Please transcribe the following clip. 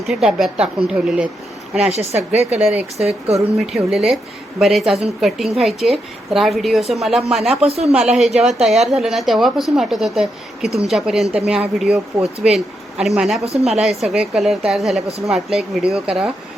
इथे डब्यात टाकून ठेवलेले आहेत आणि असे सगळे कलर एक एक करून मी ठेवलेले आहेत. बरेच अजून कटिंग व्हायचे. तर हा व्हिडिओ असं मला मनापासून, मला हे जेव्हा तयार झालं ना तेव्हापासून वाटत होतं की तुमच्यापर्यंत मी हा व्हिडिओ पोचवेन आणि मनापासून मला हे सगळे कलर तयार झाल्यापासून वाटलं एक व्हिडिओ करा.